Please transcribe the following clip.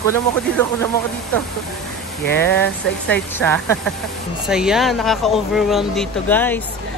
Kunan mo ko dito, kunan mo ko dito. Yes, excited siya. Ang saya, nakaka-overwhelm dito, guys.